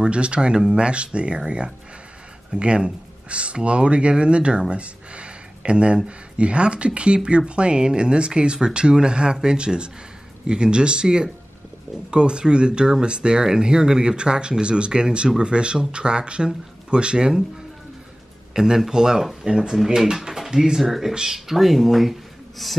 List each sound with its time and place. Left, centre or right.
0.0 s speech: right
18.5 s speech: centre
20.2 s speech: centre
20.8 s speech: centre